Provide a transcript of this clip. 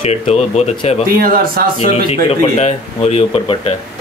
Shade तो बहुत अच्छा है। 3700 नीचे की तरफ पट्टा है और ये ऊपर पट्टा है।